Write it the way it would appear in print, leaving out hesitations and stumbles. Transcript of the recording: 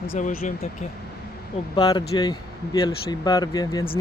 Założyłem takie o bardziej bielszej barwie, więc